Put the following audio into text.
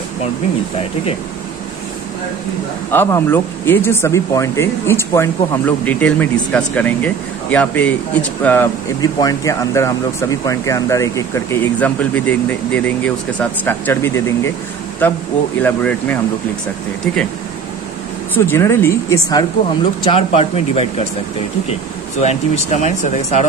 Point भी मिलता है, ठीक है। अब हम लोग ये जो सभी पॉइंट है, ईच पॉइंट को हम लोग डिटेल में डिस्कस करेंगे। यहाँ पे each every point के अंदर हम लोग सभी पॉइंट के अंदर एक एक करके एग्जाम्पल भी दे देंगे, उसके साथ स्ट्रक्चर भी दे देंगे, तब वो इलेबोरेट में हम लोग लिख सकते हैं, ठीक है। सो जनरली ये सार को हम लोग चार पार्ट में डिवाइड कर सकते हैं, ठीक है। सो एंटीहिस्टामाइन सार।